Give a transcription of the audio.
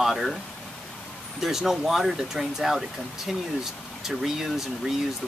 There's no water that drains out. It continues to reuse and reuse the